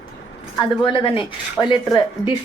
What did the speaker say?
അതുപോലെ തന്നെ 1 litre dish.